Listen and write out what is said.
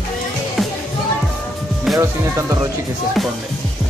Milagros tiene tanto roche que se esconde.